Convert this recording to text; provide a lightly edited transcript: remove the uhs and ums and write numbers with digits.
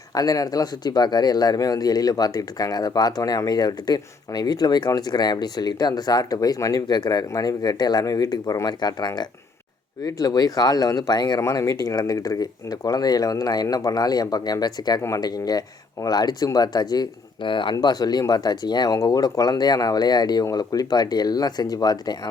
அந்த நேரத்தில் சுற்றி பார்க்காரு. எல்லாருமே வந்து எழில பார்த்துக்கிட்டு இருக்காங்க. அதை பார்த்தோன்னே அமைதியாக விட்டுட்டு உன்னை வீட்டில் போய் கவனிச்சுக்கிறேன் அப்படின்னு சொல்லிட்டு அந்த சார்கிட்ட போய் மன்னிப்பு கேட்குறாரு. மன்னிப்பு கேட்டு எல்லாருமே வீட்டுக்கு போகிற மாதிரி காட்டுறாங்க. வீட்டில் போய் ஹாலில் வந்து பயங்கரமான மீட்டிங் நடந்துக்கிட்டு இருக்குது. இந்த குழந்தைகளை வந்து நான் என்ன பண்ணாலும் என் பக்கம் என் பேச்சை கேட்க மாட்டேங்கிங்க, உங்களை அடிச்சும் பார்த்தாச்சு, அன்பாக சொல்லியும் பார்த்தாச்சு, ஏன் உங்கள் கூட குழந்தையா நான் விளையாடி உங்களை குளிப்பாட்டி எல்லாம் செஞ்சு பார்த்துட்டேன்.